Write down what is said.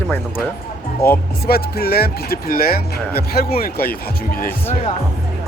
만 있는 거예요? 스바티필렌, 비트필렌, 네. 801까지 다 준비되어 있어요.